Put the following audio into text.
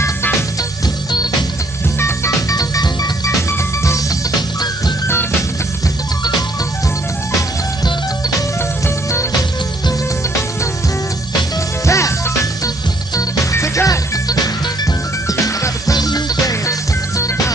Cat! Say cat! I got a brand new dance.